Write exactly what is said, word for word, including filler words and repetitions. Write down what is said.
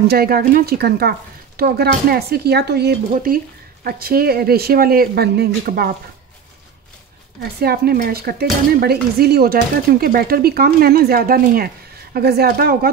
जाएगा ना चिकन का। तो अगर आपने ऐसे किया तो ये बहुत ही अच्छे रेशे वाले बनेंगे कबाब। ऐसे आपने मैश करते जाना है, बड़े इजीली हो जाएगा, क्योंकि बैटर भी कम है ना, ज़्यादा नहीं है। अगर ज़्यादा होगा।